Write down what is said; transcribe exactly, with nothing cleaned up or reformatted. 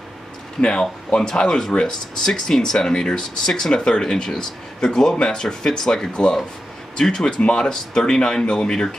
Now, on Tyler's wrist, sixteen centimeters, six and a third inches, the Globemaster fits like a glove. Due to its modest thirty-nine millimeter